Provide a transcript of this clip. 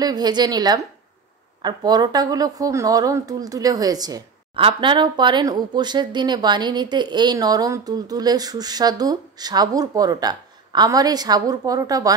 ভেজে নিলাম। আর পরোটাগুলো খুব নরম তুলতুলে হয়েছে। আপনারাও পারেন উপোসের দিনে বানিয়ে নিতে এই নরম তুলতুলে সুস্বাদু সাবুর পরোটা। আমার এই সাবুর পরোটা।